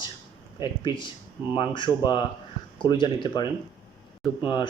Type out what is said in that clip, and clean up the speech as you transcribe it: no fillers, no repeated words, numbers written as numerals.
এক পিস মাংস বা কলিজা নিতে পারেন।